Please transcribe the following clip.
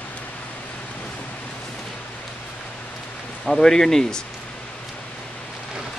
All the way to your knees.